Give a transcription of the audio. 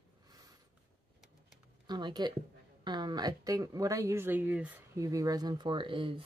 I like it. I think what I usually use UV resin for is